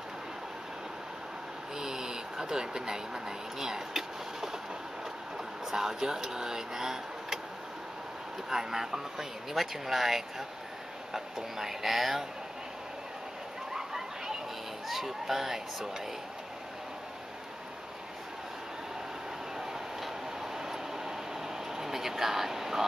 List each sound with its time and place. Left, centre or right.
1.8 s speech: centre
5.7 s speech: centre
8.5 s speech: centre
13.7 s a sound: centre
14.9 s speech: centre
20.0 s vehicle: centre